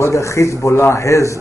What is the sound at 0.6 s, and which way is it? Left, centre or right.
Speech, left.